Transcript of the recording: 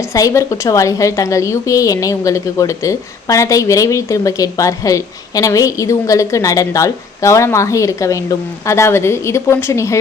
சைபர் குற்றவாளிகள் தங்கள் UPI எண்ணை உங்களுக்கு கொடுத்து பணத்தை விரைவில் திரும்ப கேட்பார்கள். எனவே இது உங்களுக்கு நடந்தால் கவனமாக இருக்க வேண்டும். அதாவது இதுபோன்ற.